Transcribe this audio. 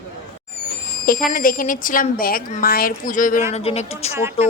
এখানে দেখে নিচ্ছিলাম ব্যাগ, মায়ের পুজোয় বেরোনোর জন্য একটু ছোট।